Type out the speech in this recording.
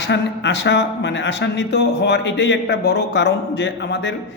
আশা মানে আশান্বিত হওয়ার এটাই একটা বড় কারণ যে আমাদের।